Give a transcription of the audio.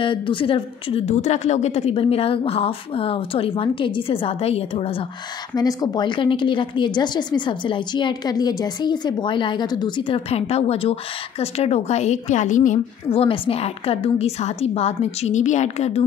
दूसरी तरफ दूध रख लोगे, तकरीबन मेरा 1 kg से ज़्यादा ही है थोड़ा सा। मैंने इसको बॉईल करने के लिए रख दिया। जस्ट इसमें सब्ज़ इलायची ऐड कर लिया। जैसे ही इसे बॉयल आएगा तो दूसरी तरफ फेंटा हुआ जो कस्टर्ड होगा एक प्याली में वो मैं इसमें ऐड कर दूँगी। साथ ही बाद में चीनी भी ऐड कर दूँगी।